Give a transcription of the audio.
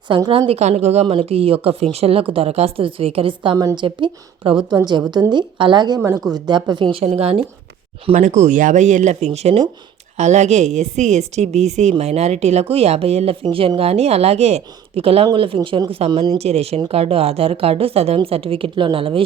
సంక్రాంతి కానుకగా మనకు ఈ యొక్క పెన్షన్లకు దరఖాస్తు స్వీకరిస్తామని చెప్పి ప్రభుత్వం చెబుతుంది. అలాగే మనకు వృద్ధాప్య పెన్షన్ కానీ, మనకు 50 ఏళ్ల పెన్షను, అలాగే SC, ST, BC మైనారిటీలకు 50 ఏళ్ల పెన్షన్ కానీ, అలాగే వికలాంగుల పెన్షన్కు సంబంధించి ration card, Aadhaar card, సదరం సర్టిఫికెట్లో 40.